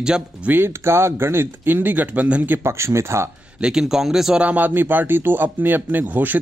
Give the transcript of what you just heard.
जब वेट का गणित इंडी गठबंधन के पक्ष में था, लेकिन कांग्रेस और आम आदमी पार्टी तो अपने अपने घोषित।